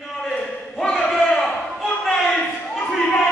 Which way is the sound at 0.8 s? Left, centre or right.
Centre.